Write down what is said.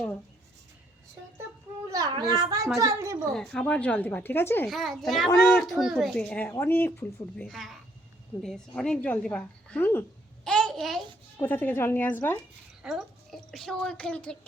সেটা ফুল। বেশ, আবার জল দিব। হ্যাঁ, আবার জল দিবা, ঠিক আছে? হ্যাঁ, দিয়ে আবার তাহলে অনেক ফুল ধরবে। ফুটবে। হ্যাঁ, অনেক ফুল ফুটবে। হ্যাঁ। বেশ, অনেক জল দিবা। হুম। এই এই। কোথা থেকে জল নিয়ে আসবা? আমি ওইখান থেকে।